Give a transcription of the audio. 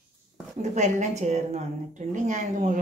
ഇതിപ്പോൾ എല്ലാം ചേർന്ന് വന്നിട്ടുണ്ട്. ഞാനിത് മുഴുവൻ.